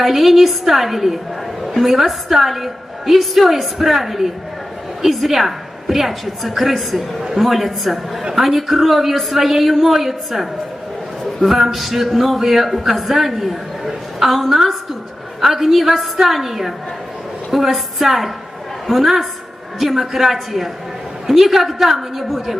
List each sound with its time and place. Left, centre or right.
0.0 s a man's voice: centre
7.2 s a man's voice: centre
7.4 s a man's voice: centre